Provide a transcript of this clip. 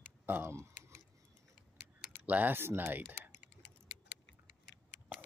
Last night,